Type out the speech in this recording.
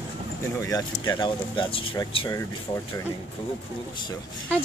You know, you have to get out of that structure before turning cuckoo, so.